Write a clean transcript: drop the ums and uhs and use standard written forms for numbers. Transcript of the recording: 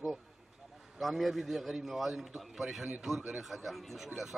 को कामयाबी दे, गरीब नवाज इनकी दुख परेशानी दूर करें, ख्वाजा मुश्किल आसान।